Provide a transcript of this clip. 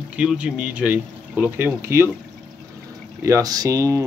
Quilo de mídia aí. Coloquei 1 quilo. E assim.